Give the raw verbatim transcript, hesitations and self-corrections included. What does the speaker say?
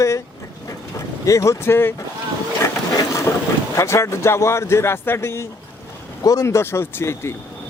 এ হচ্ছে খালসাট যাওয়ার যে রাস্তাটি, করুণ দশা হচ্ছে এটি।